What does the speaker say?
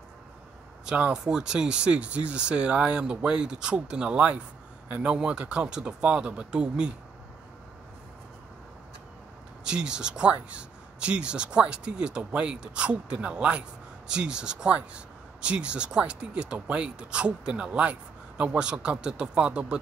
John 14:6, Jesus said, I am the way, the truth, and the life, and no one can come to the Father but through me. Jesus Christ. Jesus Christ, he is the way, the truth, and the life. Jesus Christ. Jesus Christ, he is the way, the truth, and the life. No one shall come to the Father but